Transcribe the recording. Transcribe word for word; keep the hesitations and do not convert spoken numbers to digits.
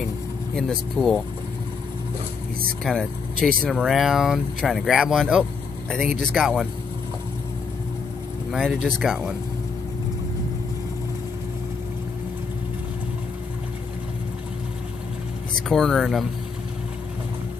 In this pool. He's kind of chasing them around, trying to grab one. Oh, I think he just got one. He might have just got one. He's cornering them.